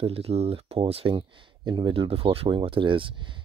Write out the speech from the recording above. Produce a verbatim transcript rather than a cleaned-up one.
the little pause thing in the middle before showing what it is.